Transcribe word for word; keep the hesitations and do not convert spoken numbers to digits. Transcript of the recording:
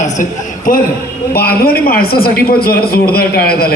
असेल, पण बानू आणि माणसासाठी पण जोरात जोरदार टाळ्या झाल्या.